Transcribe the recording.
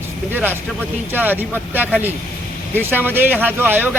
म्हणजे राष्ट्रपतींच्या अधिपत्याखाली देशामध्ये हा जो आयोग.